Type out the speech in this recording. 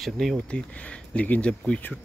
नहीं होती, लेकिन जब कोई छुट्टी।